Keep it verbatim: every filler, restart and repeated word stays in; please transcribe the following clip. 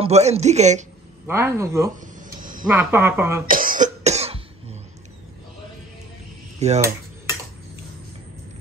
Mbok endi ke? Wah, yo. Ngapa-ngapa. Yo.